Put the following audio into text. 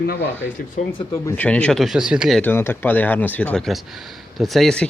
Виновата. Если б солнце, то бы Нічого, нічого, то все світліє, то воно так падає гарно світло якраз. То це є скільки?